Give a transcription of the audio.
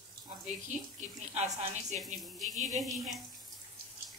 अब देखिए कितनी आसानी से अपनी बूंदी गिर रही है।